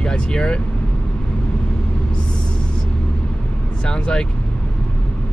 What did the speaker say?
You guys hear it? Sounds like.